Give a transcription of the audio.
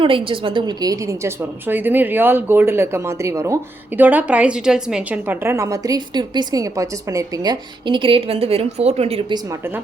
Inches வந்து உங்களுக்கு 18 inches வரும். ஸோ இதுவுமே ரியல் கோல்டில் இருக்க மாதிரி வரும். இதோட price details mention பண்ணுறேன். நம்ம 350 ருபீஸ்க்கு நீங்கள் பர்ச்சேஸ் பண்ணியிருப்பீங்க. இன்றைக்கி ரேட் வந்து வெறும் 420 ருபீஸ் மட்டும்தான்.